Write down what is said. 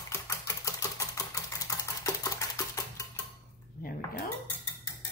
There we go.